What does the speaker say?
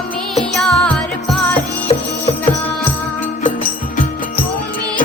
আমি আর পারি না। তুমি।